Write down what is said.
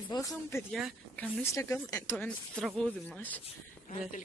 Welcome, παιδιά, κάνουμε Instagram το ένα τραγούδι μας.